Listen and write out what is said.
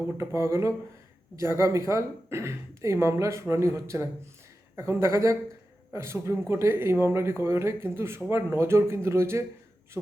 খবরটা পাওয়া গেল যে আগামীকাল এই মামলার শুনানি হচ্ছে না। এখন দেখা যাক সুপ্রিম কোর্টে এই মামলাটি কবে ওঠে, কিন্তু সবার নজর কিন্তু রয়েছে।